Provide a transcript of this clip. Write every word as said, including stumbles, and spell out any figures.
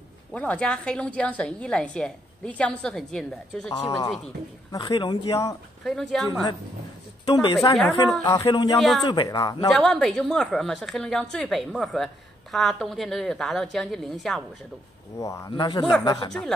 我老家黑龙江省依兰县，离佳木斯很近的，就是气温最低的地方。那黑龙江，黑龙江嘛，东北三省黑龙啊，黑龙江都最北了。你再往北就漠河嘛，是黑龙江最北漠河，它冬天都有达到将近零下五十度。哇，那是冷的很。最冷。